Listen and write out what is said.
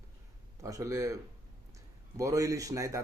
তো আসলে বড় ইলিশ নাই, তার।